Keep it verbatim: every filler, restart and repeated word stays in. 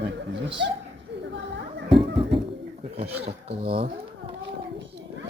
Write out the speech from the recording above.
Bekleyeceğiz. Birkaç dakika daha.